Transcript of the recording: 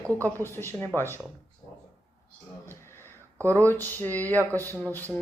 Таку капусту ще не бачила. Сразу. Коротше, якось воно все.